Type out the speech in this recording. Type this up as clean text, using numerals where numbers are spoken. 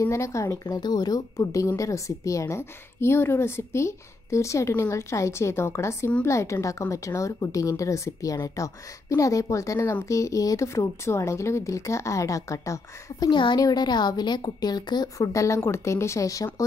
ഇന്നലെ കാണിക്കുന്നത് ഒരു പുഡിങ്ങിന്റെ റെസിപ്പിയാണ്. ഈ ഒരു റെസിപ്പി തീർച്ചയായിട്ടും നിങ്ങൾ ട്രൈ ചെയ്ത് നോക്കണം. സിമ്പിളായിട്ട് ഉണ്ടാക്കാൻ പറ്റുന്ന ഒരു പുഡിങ്ങിന്റെ റെസിപ്പിയാണ് കേട്ടോ. പിന്നെ അതേപോലെ തന്നെ നമുക്ക് ഏത് ഫ്രൂട്ട്സും ആണെങ്കിലും ഇതിലേക്ക് ആഡ് ആക്കാം കേട്ടോ. അപ്പോൾ ഞാനിവിടെ രാവിലെ കുട്ടികൾക്ക് ഫുഡെല്ലാം കൊടുത്തതിന്റെ ശേഷം